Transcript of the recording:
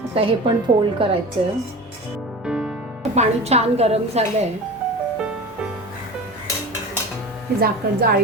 आता हे पण फोल्ड करायचं. पाणी छान गरम झालं आहे. झाकण जाळी.